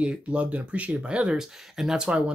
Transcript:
loved and appreciated by others. And that's why I want